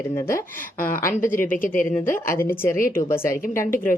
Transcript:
തരുന്നത്. 50 രൂപയ്ക്ക് തരുന്നത് അതിന്റെ ചെറിയ ട്യൂബേഴ്സ് ആയിരിക്കും. 2 ഗ്രോ.